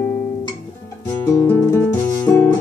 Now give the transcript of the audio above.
(no speech)